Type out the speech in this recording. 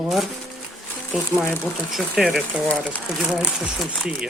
Тут має бути 4 товари. Сподіваюся, що всі є.